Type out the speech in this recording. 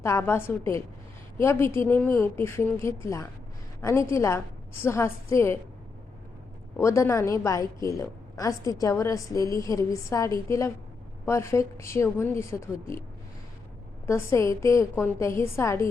ताबा सुटेल या भीतीने मी टिफिन घेतला आणि तिला सुहास्य वदनाने बाय केलं. आज तिच्यावर असलेली हिरवी साडी तिला परफेक्ट शोभून दिसत होती. तसे ते कोणत्याही साडीत.